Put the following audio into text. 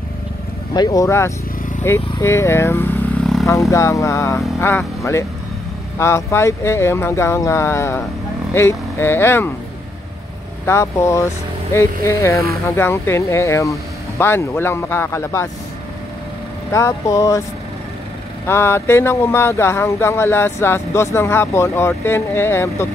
May oras, 8 AM hanggang mali. 5 AM hanggang 8 AM. Tapos 8 AM hanggang 10 AM ban, walang makakalabas. Tapos 10 ng umaga hanggang alas 2 ng hapon or 10 AM to.